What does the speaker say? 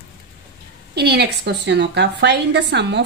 ഇനി next question നോക്കാം. Find the sum of